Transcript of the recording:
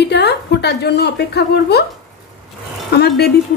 এটা ফোটার জন্য অপেক্ষা করব। আমার গ্রেভি।